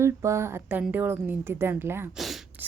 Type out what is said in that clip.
ಆ ತಂಡಿ ಒಳಗೆ ನಿಂತಿದ್ದನ್ಲ.